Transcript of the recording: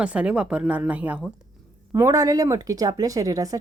मसाले वापरणार नाही आहोत. मोड आलेले मटकीचे आपल्या शरीरासाठी.